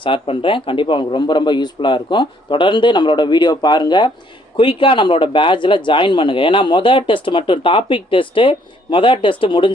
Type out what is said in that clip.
Share பண்ணுறேன். கண்டிப்பாக உங்களுக்கு ரொம்ப ரொம்ப யூஸ்ஃபுல்லாக இருக்கும். தொடர்ந்து நம்மளோட வீடியோ பாருங்கள். குயிக்காக நம்மளோட பேட்சில் ஜாயின் பண்ணுங்கள். ஏன்னா மொதல் டெஸ்ட் மட்டும், டாபிக் டெஸ்ட்டு மொதல் டெஸ்ட்டு முடிஞ்ச.